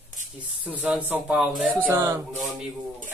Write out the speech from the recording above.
De Suzano, São Paulo, né? Suzano. Que é o meu amigo.